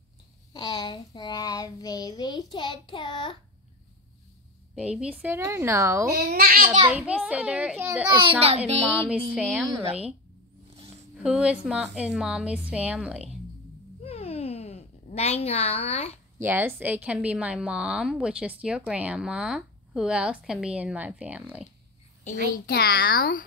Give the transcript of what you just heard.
Is a babysitter. Babysitter? No. The babysitter is not in mommy's family. Who is in mommy's family? My mom. Yes, it can be my mom, which is your grandma. Who else can be in my family? Cow.